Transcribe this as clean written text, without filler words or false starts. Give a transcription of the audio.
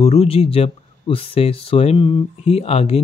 गुरुजी जब उससे स्वयं ही आगे।